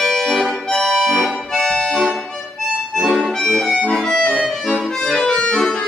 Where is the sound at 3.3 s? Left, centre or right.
Centre.